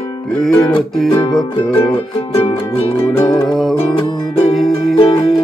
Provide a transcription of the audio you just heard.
पिरती भक्त गुनगुनाउँदै।